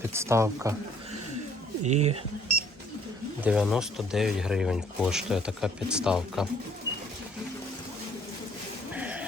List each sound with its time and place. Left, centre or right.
0.1 s speech: centre
1.8 s speech: right
3.4 s speech: centre
8.9 s a sound: centre